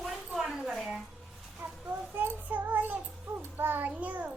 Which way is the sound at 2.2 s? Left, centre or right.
Right.